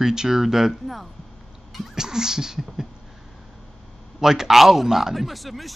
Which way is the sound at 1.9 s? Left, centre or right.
Centre.